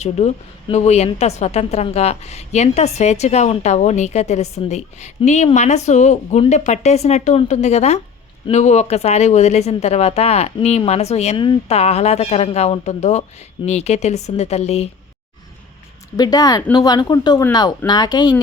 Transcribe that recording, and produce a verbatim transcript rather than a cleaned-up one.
చూడు, నువ్వు ఎంత స్వతంత్రంగా, ఎంత స్వేచ్ఛగా ఉంటావో నీకే తెలుస్తుంది. నీ మనసు గుండె పట్టేసినట్టు ఉంటుంది కదా. నువ్వు ఒక్కసారి వదిలేసిన తర్వాత నీ మనసు ఎంత ఆహ్లాదకరంగా ఉంటుందో నీకే తెలుస్తుంది తల్లి. బిడ్డ, నువ్వు అనుకుంటూ ఉన్నావు నాకే ఇన్ని.